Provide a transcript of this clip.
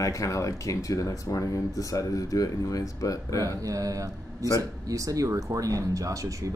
I kind of like came to the next morning and decided to do it anyways. But Right, yeah. You said you were recording it in Joshua Tree.